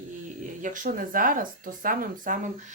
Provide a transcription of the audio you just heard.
І якщо не зараз, то самим-самим.